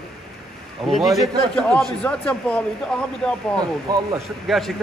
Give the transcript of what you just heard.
Ama Bir de diyecekler ki abi zaten pahalıydı, aha bir daha pahalı oldu. Pahalılaşır. Gerçekten.